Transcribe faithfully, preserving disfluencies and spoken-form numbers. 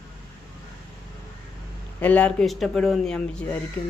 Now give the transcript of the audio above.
എല്ലാവർക്കും ഇഷ്ടപ്പെടുമെന്ന് ഞാൻ വിചാരിക്കുന്നു.